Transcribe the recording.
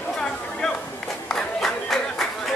Here we go.